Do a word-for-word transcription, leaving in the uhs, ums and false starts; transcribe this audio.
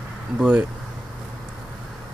But.